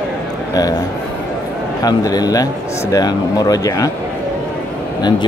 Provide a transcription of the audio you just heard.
Alhamdulillah sedang murojaah dan